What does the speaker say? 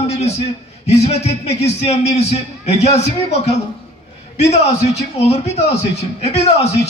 Birisi, hizmet etmek isteyen birisi. Gelsin bir bakalım. Bir daha seçim olur, bir daha seçim. Bir daha seçim.